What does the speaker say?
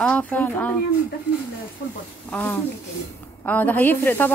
فعلا. يعني الدفن ال full body. ده هيفرق طبعا.